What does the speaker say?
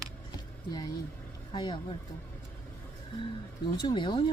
이 아이 하엽을 또 요즘 애원이.